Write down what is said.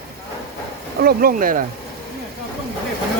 เอาล้มลงเลยล่ะ